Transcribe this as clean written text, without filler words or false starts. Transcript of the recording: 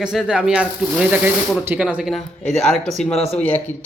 আছে যে আমি আর একটু ঘুরে দেখাই যে কোনো ঠিকানা আছে কিনা। এই যে আরেকটা সিলমার আছে, ওই একই।